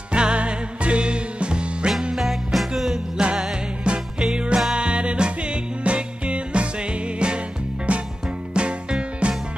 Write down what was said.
Time to bring back the good life. Hayride and a picnic in the sand.